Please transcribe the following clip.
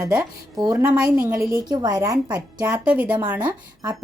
അത് പൂർണ്ണമായി നിങ്ങളിലേക്ക് വരാൻ പറ്റാത്ത വിധമാണ് ആ.